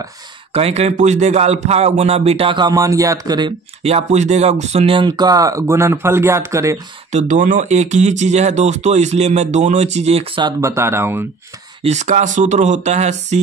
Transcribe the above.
कहीं कहीं पूछ देगा अल्फा गुना बीटा का मान ज्ञात करें, या पूछ देगा शून्यांक का गुणनफल ज्ञात करें। तो दोनों एक ही चीज है दोस्तों, इसलिए मैं दोनों चीज एक साथ बता रहा हूँ। इसका सूत्र होता है C।